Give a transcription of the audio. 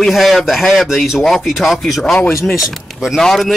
We have to have these. The walkie-talkies are always missing, but not in